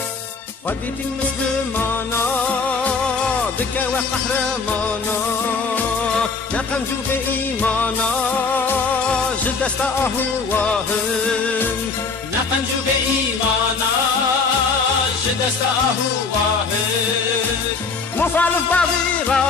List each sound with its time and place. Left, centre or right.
18.2 s music: left
18.8 s music: centre